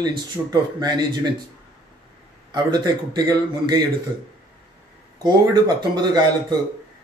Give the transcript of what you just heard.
Institute of management അവിടുത്തെ കുട്ടികൾ മുൻകൈയെടുത്ത് കോവിഡ്-19 കാലത്ത്.